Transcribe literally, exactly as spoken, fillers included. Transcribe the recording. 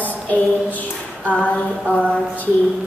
S H I R T.